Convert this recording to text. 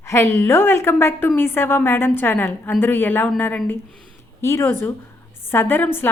Hello, welcome back to Meeseva madam channel. అందరూ ఎలా ఉన్నారండి? ఈరోజు సదరం.